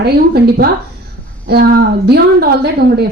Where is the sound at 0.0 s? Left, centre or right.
Right.